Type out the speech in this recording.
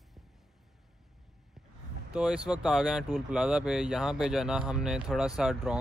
तो इस वक्त आ गए हैं टूल प्लाजा पे। यहाँ पे जो है ना हमने थोड़ा सा ड्रोन।